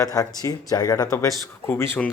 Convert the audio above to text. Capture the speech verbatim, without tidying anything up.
থাকছি। জায়গাটা তো বেশ খুবই সুন্দর।